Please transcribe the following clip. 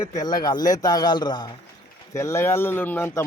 తెల్లగా అల్లే తాగాలరా. తెల్లగల్లులు ఉన్నంత.